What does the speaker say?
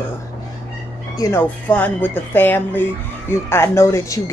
You know, fun with the family. I know that you